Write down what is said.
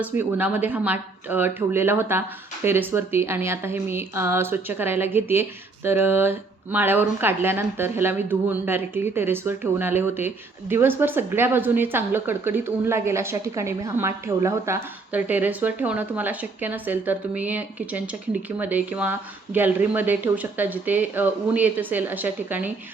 मी उन्हामध्ये हा माठ ठेवलेला होता टेरेसवरती आणि आता हे मी स्वच्छ करायला घेते. तर माळ्यावरून काढल्यानंतर ह्याला मी धुवून डायरेक्टली टेरेसवर ठेवून आले होते. दिवसभर सगळ्या बाजूने चांगलं कडकडीत ऊन लागेल अशा ठिकाणी मी हा माठ ठेवला होता. तर टेरेसवर ठेवणं तुम्हाला शक्य नसेल तर तुम्ही किचनच्या खिडकीमध्ये किंवा गॅलरीमध्ये ठेवू शकता, जिथे ऊन येत असेल अशा ठिकाणी.